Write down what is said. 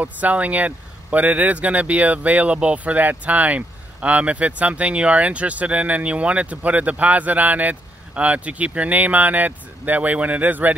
Selling it, but it is going to be available for that time. If it's something you are interested in and you wanted to put a deposit on it to keep your name on it, that way when it is ready.